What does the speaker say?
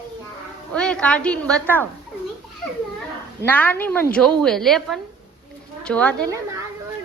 ઓય, કાઢીને બતાવ. ના, નહીં, મને જોવું હે. લે, પણ જોવા દે ને.